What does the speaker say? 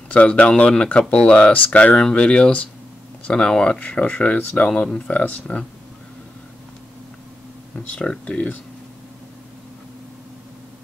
So I was downloading a couple Skyrim videos. So now watch, I'll show you it's downloading fast now. Let's start these.